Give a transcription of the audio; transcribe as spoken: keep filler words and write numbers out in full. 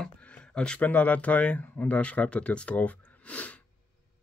Als Spenderdatei und da schreibt das jetzt drauf.